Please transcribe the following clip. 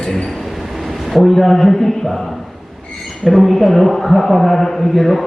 ওই রাজনৈতিক কারণ এবং এটা রক্ষা করার, ওই যে।